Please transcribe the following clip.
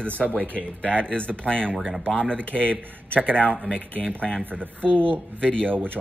To the subway cave. That is the plan. We're gonna bomb to the cave, check it out, and make a game plan for the full video, which